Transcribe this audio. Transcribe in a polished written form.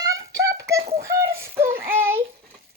Mam czapkę kucharską, ej!